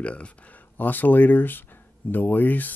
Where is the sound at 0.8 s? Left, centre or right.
Left.